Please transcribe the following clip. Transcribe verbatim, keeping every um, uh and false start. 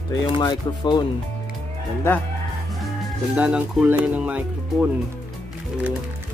Ito yung microphone. Ganda. Ganda ng kulay ng microphone. So,